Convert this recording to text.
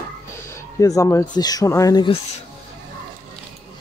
Hier sammelt sich schon einiges.